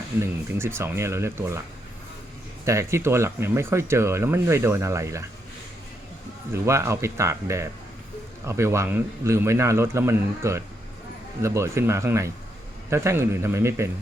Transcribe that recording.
1ถึง12เนี่ยเราเรียกตัวหลัก แต่ที่ตัวหลักเนี่ยไม่ค่อยเจอแล้วมันไปโดนอะไรล่ะ หรือว่าเอาไปตากแดด เอาไปวางลืมไว้หน้ารถแล้วมันเกิด ระเบิดขึ้นมาข้างใน แล้วแท่งอื่นๆทำไมไม่เป็น